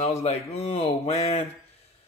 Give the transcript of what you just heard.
I was like, oh man.